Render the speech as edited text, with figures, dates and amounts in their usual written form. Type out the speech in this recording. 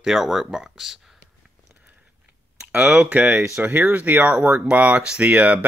The artwork box. Okay, so here's the artwork box. The